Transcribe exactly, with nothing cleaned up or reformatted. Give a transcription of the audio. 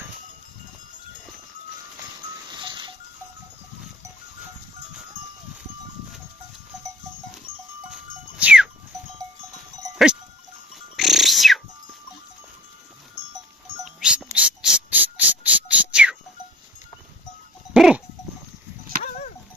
Hey.